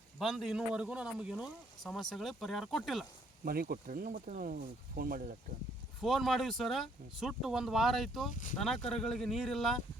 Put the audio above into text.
ಬಂದು ಇನ್ನೂವರೆಗೂ ನಮಗೇನು ಸಮಸ್ಯೆಗಳಿಗೆ ಪರಿಹಾರ ಕೊಟ್ಟಿಲ್ಲ. ಮನೆ ಕೊಟ್ಟರೆ ಮತ್ತೆ ಫೋನ್ ಮಾಡಿಲ್ಲ ಅಷ್ಟು? ಫೋನ್ ಮಾಡಿವಿ ಸರ. ಸುಟ್ಟು ಒಂದು ವಾರ ಆಯಿತು, ದನ ಕರುಗಳಿಗೆ ನೀರಿಲ್ಲ.